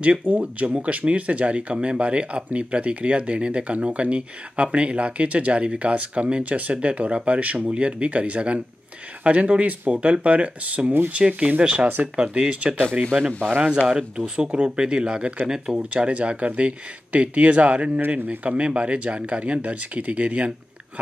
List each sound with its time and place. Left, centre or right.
0.4 s speech: right
15.9 s speech: right